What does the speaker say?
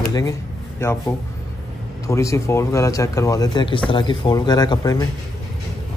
मिलेंगे। या आपको थोड़ी सी फॉल वगैरह चेक करवा देते हैं किस तरह की फॉल वगैरह है कपड़े में।